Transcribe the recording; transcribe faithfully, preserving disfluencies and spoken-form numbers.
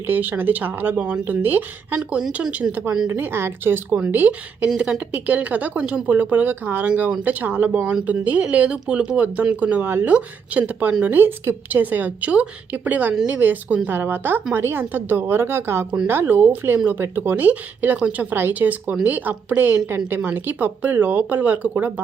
Taste అనేది చాలా బాగుంటుంది. అండ్ కొంచెం చింతపండుని యాడ్ చేసుకోండి, ఎందుకంటే పికెల్ కదా, కొంచెం పుల్ల పుల్లగా కారంగా ఉంటే చాలా బాగుంటుంది. లేదు పులుపు వద్దనుకున్న వాళ్ళు చింతపండుని స్కిప్ చేసేయచ్చు. ఇప్పుడు ఇవన్నీ వేసుకున్న తర్వాత మరీ అంత దోరగా కాకుండా లో ఫ్లేమ్లో పెట్టుకొని ఇలా కొంచెం ఫ్రై చేసుకోండి. అప్పుడే ఏంటంటే మనకి పప్పులు లోపల వరకు కూడా.